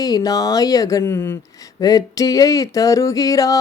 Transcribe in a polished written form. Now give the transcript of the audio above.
நாயகன் வெற்றியை தருகிறார்.